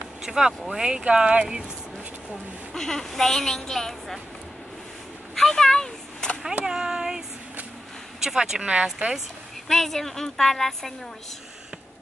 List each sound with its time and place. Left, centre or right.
0.2 s speech: centre
2.7 s a woman's voice: centre
5.3 s a sound: centre
6.6 s speech: centre
9.7 s a woman's voice: centre